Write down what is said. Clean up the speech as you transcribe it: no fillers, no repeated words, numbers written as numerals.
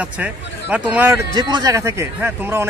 আছে বা তোমার যে কোনো জায়গা থেকে, হ্যাঁ, তোমরা অনেক।